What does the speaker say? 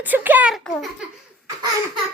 Цукерку.